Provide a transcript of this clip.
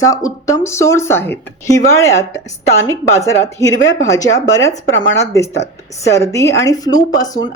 उत्तम सोर्स आहेत. हिवाळ्यात स्थानिक बाजारात हिरव्या भाज्या बऱ्याच प्रमाणात दिसतात. सर्दी आणि फ्लू पासून.